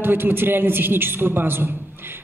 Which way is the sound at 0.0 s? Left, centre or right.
Right.